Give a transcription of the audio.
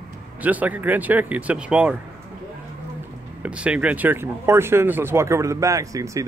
Just like a Grand Cherokee, except smaller. Got the same Grand Cherokee proportions. Let's walk over to the back so you can see